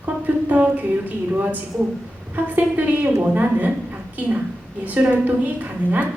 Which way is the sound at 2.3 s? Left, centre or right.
Right.